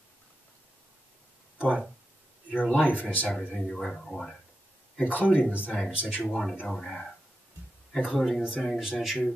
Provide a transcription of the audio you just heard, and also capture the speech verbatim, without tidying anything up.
But your life is everything you ever wanted, including the things that you want and don't have, including the things that you